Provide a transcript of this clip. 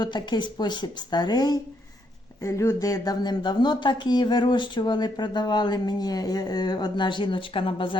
Такий спосіб старий. Люди давним-давно так її вирощували, продавали. Мені одна жіночка на базарі.